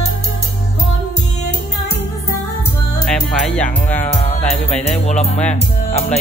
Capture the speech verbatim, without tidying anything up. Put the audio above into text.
Em phải dặn đây quý vị thấy volume ha, âm ly.